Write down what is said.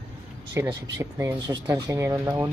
Sinasipsip na yung sustansya niya nung nauna.